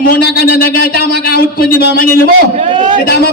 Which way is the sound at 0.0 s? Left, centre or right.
Left.